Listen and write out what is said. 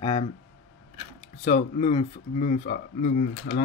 So moving along.